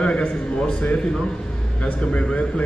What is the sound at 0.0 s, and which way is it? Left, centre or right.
A man's voice, left.